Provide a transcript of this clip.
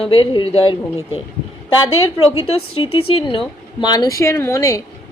হৃদয়ের ভূমিতে। তাদের প্রকৃত স্মৃতিচিহ্ন মানুষের মনে।